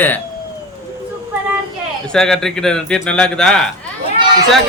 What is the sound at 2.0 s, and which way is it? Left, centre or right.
A man's voice, centre.